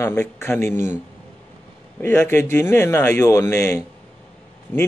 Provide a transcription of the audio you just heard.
amɛkane nii. Ejaakɛ je nɛɛ ni ayɔɔ nɛɛ,